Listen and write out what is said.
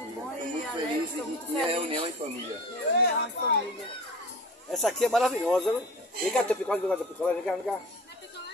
Estou muito feliz e a reunião em família. Reunião em família. Essa aqui é maravilhosa, viu? Vem cá, teu picolé, vem cá, teu picolé, vem cá, vem cá.